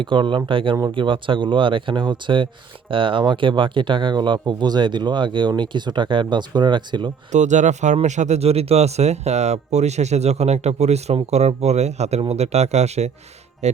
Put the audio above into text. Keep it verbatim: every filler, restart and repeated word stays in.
করলাম টাইগার মুরগির বাচ্চাগুলো। আর এখানে হচ্ছে আমাকে বাকি টাকাগুলো আপু বুঝাই দিল, আগে উনি কিছু টাকা অ্যাডভান্স করে রাখছিল। তো যারা ফার্মের সাথে জড়িত আছে, পরিশেষে যখন একটা পরিশ্রম করার পরে হাতের মধ্যে টাকা আসে।